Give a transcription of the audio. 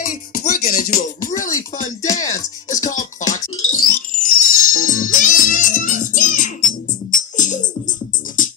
We're gonna do a really fun dance. It's called Fox.